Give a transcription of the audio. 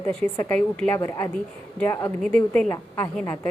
तशी सकाळी उठल्यावर आधी ज्या अग्निदेवतेला आहे ना, तर.